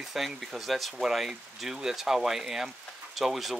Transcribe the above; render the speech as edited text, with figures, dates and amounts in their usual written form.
Thing because that's what I do. That's how I am. It's always the